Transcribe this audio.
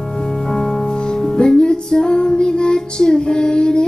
When you told me that you hated.